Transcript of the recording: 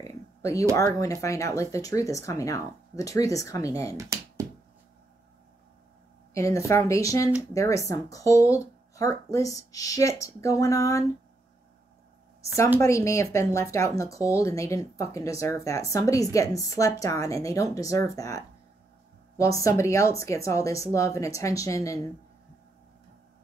But you are going to find out, like, the truth is coming out. The truth is coming in. And in the foundation, there is some cold, heartless shit going on. Somebody may have been left out in the cold and they didn't fucking deserve that. Somebody's getting slept on and they don't deserve that. While somebody else gets all this love and attention and